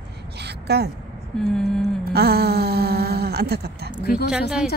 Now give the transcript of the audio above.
약간 안타깝다. 긁어서 잘라야.